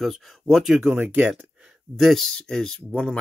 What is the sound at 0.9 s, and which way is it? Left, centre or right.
Speech, right.